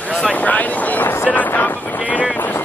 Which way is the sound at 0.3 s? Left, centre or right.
Left.